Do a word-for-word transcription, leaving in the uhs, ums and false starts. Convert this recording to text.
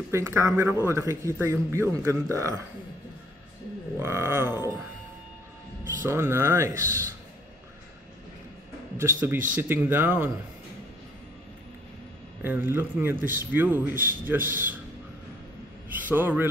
Pa yung camera ko, nakikita yung view. Ang ganda. Wow. So nice. Just to be sitting down and looking at this view is just so relaxing.